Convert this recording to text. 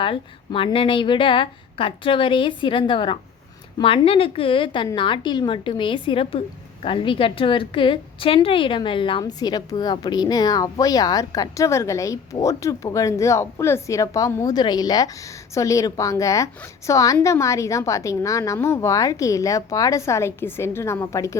மன்னனை விட கற்றவரே சிறந்தவராம். மன்னனுக்கு தன் நாட்டில் மட்டுமே சிறப்பு, கல்வி கற்றவர்க்கு சென்ற இடமெல்லாம் சிறப்பு அப்படின்னு ஔவையார் கற்றவர்களை போற்று புகழ்ந்து அவ்வளோ சிறப்பாக மூதுரையில் சொல்லியிருப்பாங்க. ஸோ அந்த மாதிரி தான் பார்த்திங்கன்னா நம்ம வாழ்க்கையில் பாடசாலைக்கு சென்று நம்ம படிக்க.